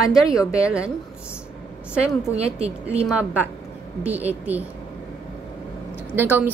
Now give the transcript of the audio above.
Under your balance, saya mempunyai 5 baht BAT. Dan kalau